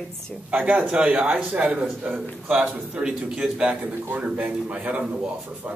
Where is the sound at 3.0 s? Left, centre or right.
Centre.